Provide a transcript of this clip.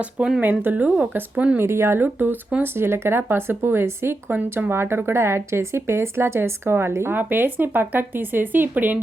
Spoon మెంతులు, 1 spoon మిరియాలు, 2 spoons జీలకర్ర, పసుపు వేసి కొంచెం వాటర్ కూడా యాడ్ చేసి పేస్ట్ లా చేసుకోవాలి. ఆ పేస్ట్ ని పక్కకు తీసేసి ఇప్పుడు ఎండు